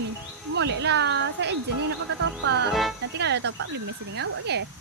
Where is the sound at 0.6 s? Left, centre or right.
Right.